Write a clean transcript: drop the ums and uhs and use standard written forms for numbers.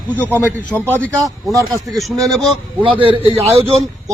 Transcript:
পুজো কমিটির সম্পাদিকা, ওনার কাছ থেকে শুনে নেব ওনাদের এই আয়োজন।